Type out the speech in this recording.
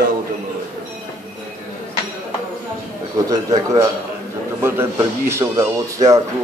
To bylo. Jako to byl ten první soud na Ovocňáku.